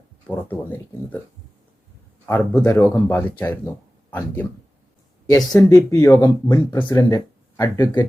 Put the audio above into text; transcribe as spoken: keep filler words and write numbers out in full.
പുറത്തു വന്നിരിക്കുന്നത്. അർബുദ രോഗം ബാധിച്ചായിരുന്നു അന്ത്യം. S N D P യോഗം മുൻ പ്രസിഡന്റ് അഡ്വക്കേറ്റ്.